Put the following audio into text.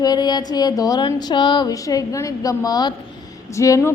જોઈ રહ્યા છીએ ધોરણ 6, વિષય ગણિત ગમત, જેનું.